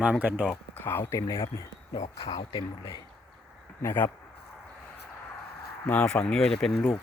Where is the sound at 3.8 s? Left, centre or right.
Left.